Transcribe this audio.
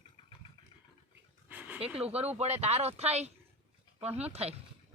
એકલું કરવું પડે તારો થાય, પણ શું થાય?